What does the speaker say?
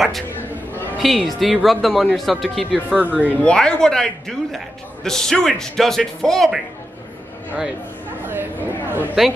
What? Peas, do you rub them on yourself to keep your fur green? Why would I do that? The sewage does it for me. All right. Well, thank